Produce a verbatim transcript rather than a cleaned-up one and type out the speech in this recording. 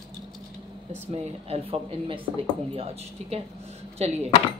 इसमें अल्फ़ा इनमें से देखूंगी आज, ठीक है। चलिए।